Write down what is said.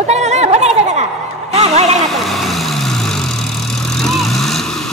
ভয়।